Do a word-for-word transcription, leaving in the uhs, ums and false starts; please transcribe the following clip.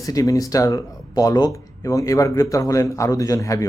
City minister পলক এবং এবার গ্রেপ্তার হলেন আরও দুজন হ্যাভি।